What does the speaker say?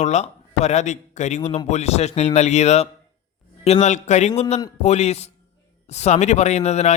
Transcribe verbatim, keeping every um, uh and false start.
ഉള്ള പരാതി കരിങ്കുന്നം പോലീസ് സ്റ്റേഷനിൽ നൽകിയത്. എന്നാൽ കരിങ്കുന്നം പോലീസ് സമിതി പറയുന്നതിനായി.